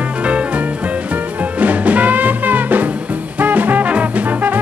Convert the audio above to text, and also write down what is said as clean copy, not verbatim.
(no speech)